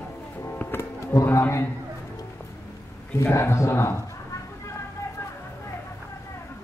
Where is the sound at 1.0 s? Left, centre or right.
Left.